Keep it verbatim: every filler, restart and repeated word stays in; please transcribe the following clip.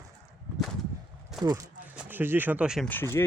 Tu sześćdziesiąt osiem trzydzieści.